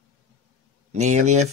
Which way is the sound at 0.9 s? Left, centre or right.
Right.